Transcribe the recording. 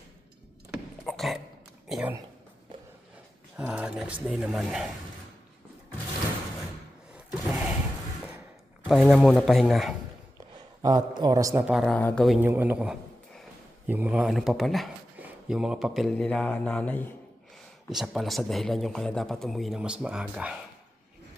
Okay, yun. Next day naman. Pahinga muna, pahinga. At oras na para gawin yung ano ko. Yung mga ano pa pala. Yung mga papel nila nanay. Isa pala sa dahilan yung kaya dapat umuwi ng mas maaga.